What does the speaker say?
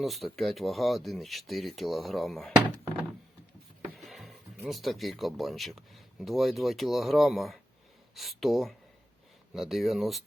95, вага 1,4 кг. Ось такий кабанчик. 2,2 кг, 100 на 90.